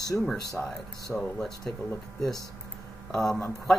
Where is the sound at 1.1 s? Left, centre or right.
Centre.